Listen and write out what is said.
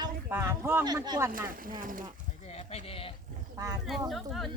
ปลาทองมันกวนน่ะ งามเนาะ ปลาทอง